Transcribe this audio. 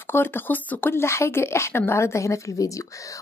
أفكار تخص كل حاجة إحنا بنعرضها هنا في الفيديو.